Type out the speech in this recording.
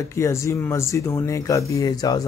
की अजीम मस्जिद होने का भी एजाज़।